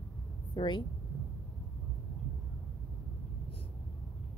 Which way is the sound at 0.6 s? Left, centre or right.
Left.